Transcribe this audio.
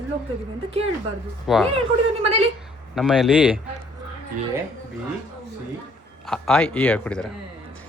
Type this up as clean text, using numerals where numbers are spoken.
ಎಲ್ಲಿ ಹೋಗ್ತಾ ಇದೀವಿ ಅಂತ ಕೇಳಬಾರ್ದು. ವಾ. ಏನ್ ಹೇಳ್ಕೊಟ್ಟಿದ್ರು ನಿಮ್ಮ ಮನೇಲಿ? ನಮ್ಮಲ್ಲಿ ABCIE ಹೇಳ್ಕೊಟ್ಟಿದ್ದಾರೆ.